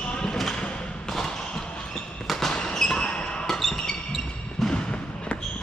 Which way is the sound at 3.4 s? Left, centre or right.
Centre.